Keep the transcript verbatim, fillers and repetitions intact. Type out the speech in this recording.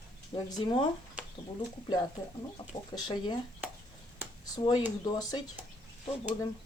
Як з'їмо, то буду купляти. Ну, а поки ще є своїх досить, то будемо.